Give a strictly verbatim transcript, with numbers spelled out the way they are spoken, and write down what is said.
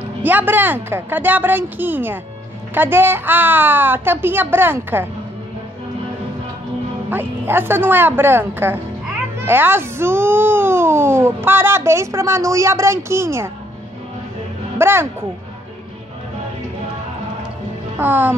E a branca? Cadê a branquinha? Cadê a tampinha branca? Ai, essa não é a branca. É azul. Parabéns pra Manu. E a branquinha? Branco. Ah,